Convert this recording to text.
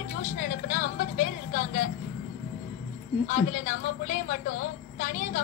Tuition அனுப்புனா 50 பேர் இருக்காங்க. அதுல நம்ம புள்ளைய மட்டும் தனியா.